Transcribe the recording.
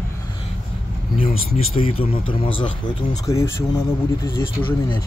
Не стоит он на тормозах, поэтому, скорее всего, надо будет и здесь тоже менять.